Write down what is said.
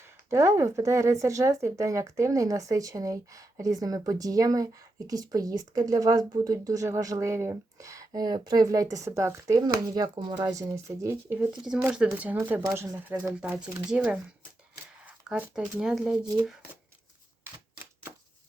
Для левів випадає рицар жезлів, день активний, насичений різними подіями, якісь поїздки для вас будуть дуже важливі. Проявляйте себе активно, ні в якому разі не сидіть, і ви тоді зможете досягнути бажаних результатів. Діви. Карта дня для дів.